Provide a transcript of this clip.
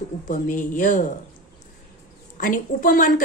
उपमेय. आणि उपमान.